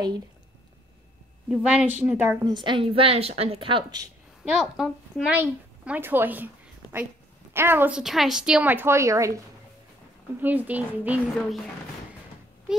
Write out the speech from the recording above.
You vanish in the darkness and you vanish on the couch. No, don't, my toy. My animals are trying to steal my toy already. And here's Daisy. Daisy's over here.